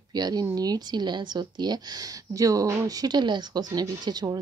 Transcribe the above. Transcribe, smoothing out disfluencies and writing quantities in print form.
प्यारी NEET C less होती है जो शटल लेस को उसने पीछे छोड़।